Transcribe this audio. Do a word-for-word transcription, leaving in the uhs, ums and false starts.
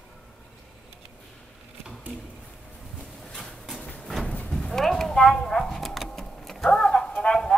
上に参ります。ドアが閉まります。